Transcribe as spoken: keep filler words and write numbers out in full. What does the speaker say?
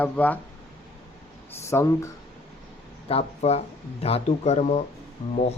બનાવવા, શંખ કાપવા, ધાતુકર્મ, મોહર.